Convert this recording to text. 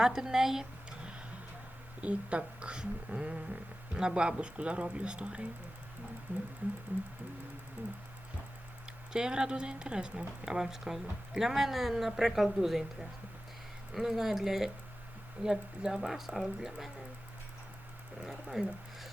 В неї. І так, на бабуску зароблю 100 гривень. Ця гра дуже інтересна, я вам скажу. Для мене, наприклад, дуже інтересно. Не знаю, як для вас, але для мене нормально.